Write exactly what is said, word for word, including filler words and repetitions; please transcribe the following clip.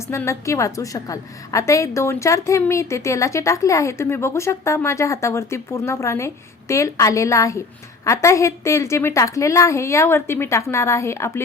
नक्की वाचू शकाल. आता हे दोन चार थेंब मी इथे तेलाचे टाकले आहे. तुम्ही बघू शकता, माझ्या हातावरती पूर्णपणे तेल आलेलं आहे. आता हे तेल जे मी टाकलेलं आहे, यावरती मी टाकणार आहे आपली.